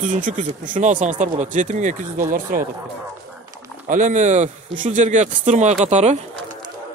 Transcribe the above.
30-кузов. Ушуну алсаңыздар болот. 7200 доллар сурап атат. Ал эми ушул жерге кыстырмай катары.